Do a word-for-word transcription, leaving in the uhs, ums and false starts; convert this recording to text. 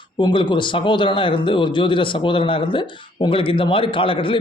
உங்களுக்கு ஒரு சகோதரனாக இருந்து, ஒரு ஜோதிட சகோதரனாக இருந்து உங்களுக்கு இந்த மாதிரி காலகட்டத்தில்.